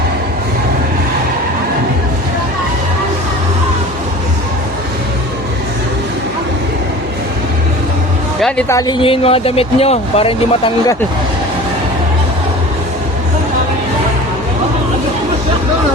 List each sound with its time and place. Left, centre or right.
8.4 s speech: centre
8.9 s speech: left